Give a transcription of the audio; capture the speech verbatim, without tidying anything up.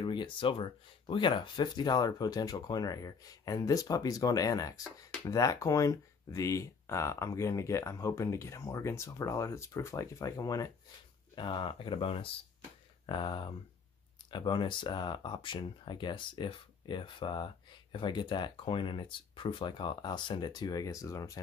We get silver, but we got a fifty dollar potential coin right here, and this puppy's going to Annex. That coin, the uh, I'm going to get, I'm hoping to get a Morgan silver dollar that's proof like if I can win it. Uh, I got a bonus, um, a bonus uh, option, I guess, if if uh, if I get that coin and it's proof like, I'll, I'll send it to you, I guess is what I'm saying.